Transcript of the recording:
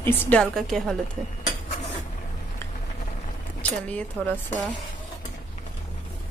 इस डाल का क्या हालत है। चलिए थोड़ा सा।